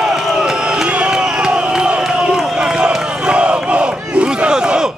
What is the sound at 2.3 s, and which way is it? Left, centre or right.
Crowd, centre.